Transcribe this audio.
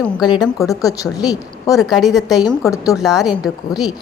உங்களிடம் கொடுக்கச் சொல்லி ஒரு கடிதத்தையும் கொடுத்துள்ளார் என்று கூறி.